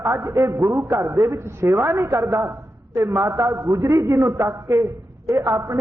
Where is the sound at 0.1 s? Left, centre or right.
Right.